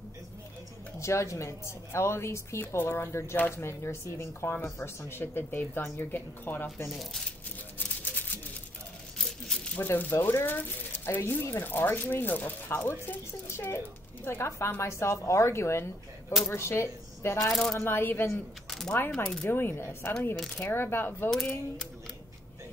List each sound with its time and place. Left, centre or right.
0.9 s speech: left
9.2 s coin: centre
9.8 s speech: left
17.4 s speech: centre
17.7 s speech: left
18.7 s mechanisms: centre
18.9 s speech: left
21.3 s speech: centre